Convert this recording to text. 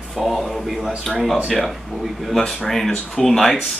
Fall, it'll be less rain. Oh, yeah. We'll be good. Less rain. It's cool nights.